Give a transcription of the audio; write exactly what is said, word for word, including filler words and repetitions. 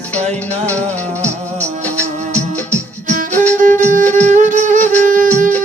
চাই না।